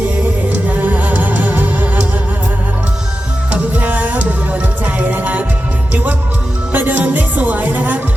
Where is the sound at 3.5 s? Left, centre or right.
Right.